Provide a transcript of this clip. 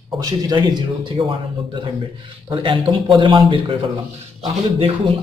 অবশ্যই থিটা কি 0 থেকে 1-এর মধ্যে থাকবে। তাহলে এনতম পদের মান বের করে ফেললাম। তাহলে দেখুন।